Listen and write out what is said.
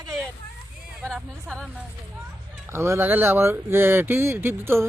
আবার আপনারা সারা না। আমরা লাগালে আবার টিপ দিতে হবে।